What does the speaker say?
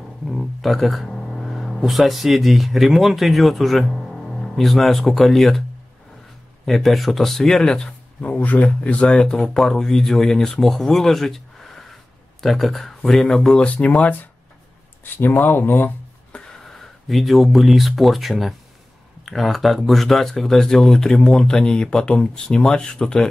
Так как у соседей ремонт идет уже, не знаю сколько лет, и опять что-то сверлят. Но уже из-за этого пару видео я не смог выложить, так как время было снимать, снимал, но видео были испорчены. А как бы ждать, когда сделают ремонт они, и потом снимать что-то.